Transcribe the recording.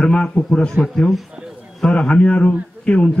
धर्मको कुरा सोध्थ्यो, तर हामीहरू के हुन्थ्यो?